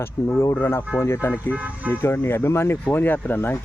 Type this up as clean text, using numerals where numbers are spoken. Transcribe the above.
First నువ్వెవడురా నాకు phone చేయడానికి? నీకు నీ అభిమాని నీకు ఫోన్ చేస్తాడన్నా.